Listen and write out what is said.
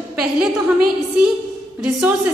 पहले तो हमें इसी रिसोर्सेज।